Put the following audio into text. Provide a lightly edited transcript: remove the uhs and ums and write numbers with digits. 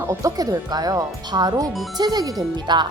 어떻게 될까요? 바로 무채색이 됩니다.